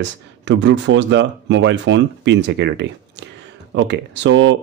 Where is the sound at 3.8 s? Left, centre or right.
Right.